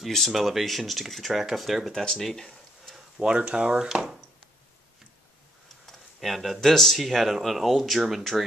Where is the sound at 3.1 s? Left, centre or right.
Right.